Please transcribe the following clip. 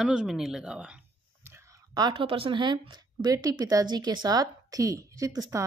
अनुज में नहीं लगा हुआ। आठवां प्रश्न है, बेटी पिताजी के साथ थी, रिक्त स्थान।